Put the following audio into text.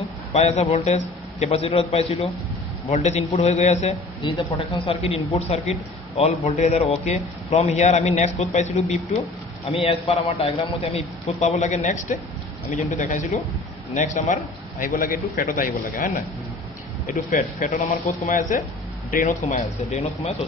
পাই আছা ভল্টেজ, কেপাচিটৰত পাইছিলোঁ, voltage input হৈ গৈ আছে। This is the protection circuit, input circuit, all voltage are okay. From here আমি নেক্সট ক'ত পাইছিলোঁ বিপটো? আমি এজ পাৰ আমাৰ ডায়েগ্ৰাম মতে আমি ক'ত পাব লাগে নেক্সট? আমি যোনটো দেখাইছিলোঁ, নেক্সট আমাৰ আহিব লাগে এইটো ফেটত আহিব লাগে, হয় নাই? এইটো ফেটত আমাৰ ক'ত সোমাই আছে? ড্ৰেইনত সোমাই আছে, ড্ৰেইনত সোমাই।